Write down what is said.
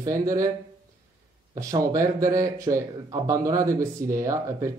Difendere, lasciamo perdere, cioè abbandonate quest'idea perché.